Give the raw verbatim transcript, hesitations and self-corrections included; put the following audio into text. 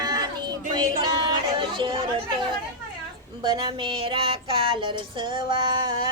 आणि पैलाड शर्ट बना मेरा कालर सवा.